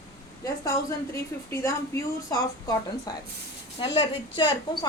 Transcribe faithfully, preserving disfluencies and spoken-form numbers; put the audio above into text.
Just thousand three fifty தான். Pure soft cotton saree, நல்ல ரிச்சாக இருக்கும்.